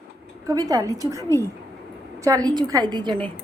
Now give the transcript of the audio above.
কবিতা, লিচু খাবি? চল লিচু খাই দুজনে।